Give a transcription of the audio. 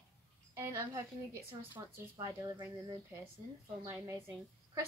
And I'm hoping to get some responses by delivering them in person for my amazing Christmas.